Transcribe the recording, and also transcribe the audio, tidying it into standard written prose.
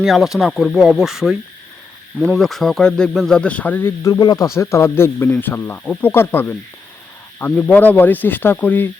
নিয়ে আলোচনা করব, অবশ্যই মনোযোগ সহকারে দেখবেন। যাদের শারীরিক দুর্বলতা আছে তারা দেখবেন, ইনশাল্লাহ উপকার পাবেন। আমি বরাবরই চেষ্টা করি।